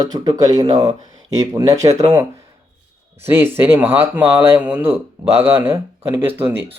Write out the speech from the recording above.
చుట్టూ కలిగిన ఈ పుణ్యక్షేత్రము శ్రీ శని మహాత్మా ఆలయం ముందు బాగానే కనిపిస్తుంది.